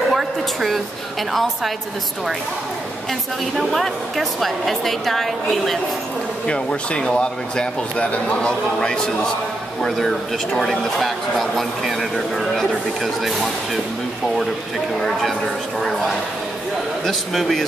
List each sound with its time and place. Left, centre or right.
0.1 s a sound: centre
1.3 s speech: centre
3.1 s speech: centre
6.4 s a man's voice: left; by 13.5 s centre
15.0 s speech: centre